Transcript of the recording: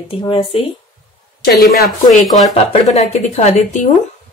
हूँ ऐसे ही। चलिए मैं आपको एक और पापड़ बना के दिखा देती हूँ।